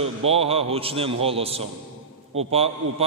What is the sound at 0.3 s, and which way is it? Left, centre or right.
A man's voice, centre.